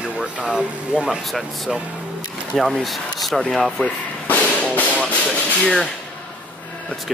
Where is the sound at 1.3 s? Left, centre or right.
Centre.